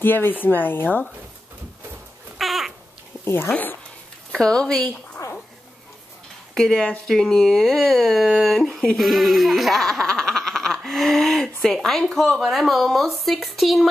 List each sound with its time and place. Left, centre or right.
0.0 s speech: left
2.3 s babbling: centre
4.3 s speech: centre
6.5 s speech: centre